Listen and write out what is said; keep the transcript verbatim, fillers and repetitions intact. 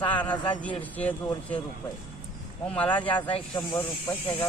आणायचा दीडशे दोनशे रुपये, मग मला द्यायचा एक शंभर रुपये त्याच्यावर.